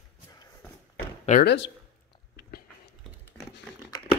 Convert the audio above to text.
There it is.